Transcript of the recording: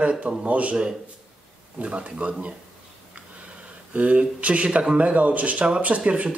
To może 2 tygodnie. Czy się tak mega oczyszczała? Przez pierwszy